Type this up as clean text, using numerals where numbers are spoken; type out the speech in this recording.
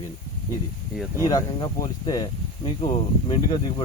ఇది ఈ రకంగా పోలిస్తే మీకు మెండుగా దిగుబడి.